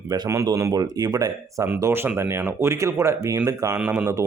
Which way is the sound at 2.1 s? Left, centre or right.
Right.